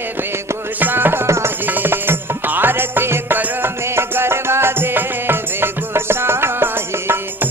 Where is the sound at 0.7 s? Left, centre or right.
Right.